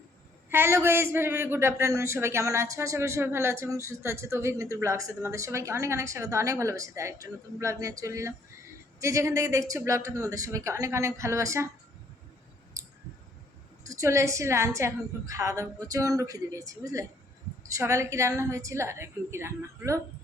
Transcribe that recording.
Hello guys, very very good afternoon. সবাই কেমন আছো? আশা করি সবাই ভালো আছে এবং সুস্থ আছে। তো অভিক মিত্র ব্লগসে তোমাদের সবাইকে অনেক অনেক স্বাগত, অনেক ভালোবাসা। তার একটা নতুন ব্লগ নিয়ে চলে এলাম। যে যেখান থেকে দেখছো ব্লগটা, তোমাদের সবাইকে অনেক অনেক ভালোবাসা। তো চলে এসেছি লাঞ্চে। এখন খুব খাওয়া দাওয়া, প্রচণ্ড খিদে পেয়েছে, বুঝলে তো। সকালে কি রান্না হয়েছিল আর এখন কি রান্না হলো।